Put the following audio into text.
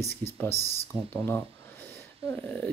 Ce qui se passe quand on a.